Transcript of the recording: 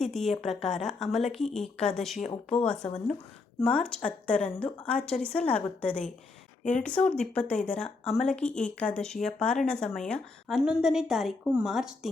ತಿಥಿಯ ಪ್ರಕಾರ ಅಮಲಕಿ ಏಕಾದಶಿಯ ಉಪವಾಸವನ್ನು ಮಾರ್ಚ್ 10ರಂದು ಆಚರಿಸಲಾಗುತ್ತದೆ. 2025ರ ಅಮಲಕಿ ಏಕಾದಶಿಯ ಪಾರಣ ಸಮಯ 11ನೇ ತಾರೀಕು ಮಾರ್ಚ್.